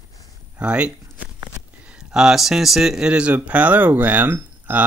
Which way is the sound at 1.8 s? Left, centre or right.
Centre.